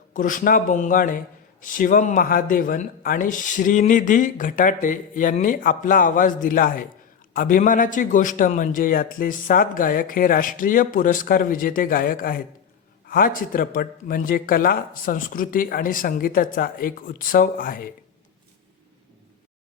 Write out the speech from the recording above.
कृष्णा बोंगाणे, शिवम महादेवन आणि श्रीनिधी घटाटे यांनी आपला आवाज दिला आहे. अभिमानाची गोष्ट म्हणजे यातले सात गायक हे राष्ट्रीय पुरस्कार विजेते गायक आहेत. हा चित्रपट म्हणजे कला, संस्कृती आणि संगीताचा एक उत्सव आहे.